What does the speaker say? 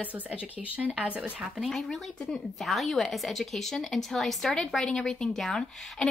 This was education as it was happening. I really didn't value it as education until I started writing everything down and